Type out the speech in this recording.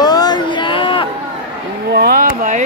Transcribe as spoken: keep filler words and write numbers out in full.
वाह भाई।